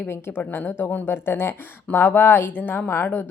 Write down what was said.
ಬೆಂಕಿಪಟ್ಟಣನೂ ತೊಗೊಂಡು ಬರ್ತಾನೆ. ಮಾವ, ಇದನ್ನು ಮಾಡೋದು.